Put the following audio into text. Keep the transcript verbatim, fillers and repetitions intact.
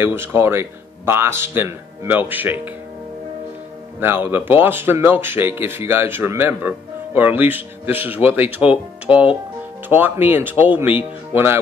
It was called a Boston milkshake. Now, the Boston milkshake, if you guys remember, or at least this is what they to- taught taught me and told me when I